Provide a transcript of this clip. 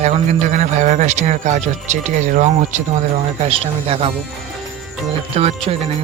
এখন কিন্তু এখানে ফাইবার কাস্টিংয়ের কাজ হচ্ছে, ঠিক আছে, রং হচ্ছে, তোমাদের রঙের কাজটা আমি দেখাবো। তো দেখতে পাচ্ছ এখানে।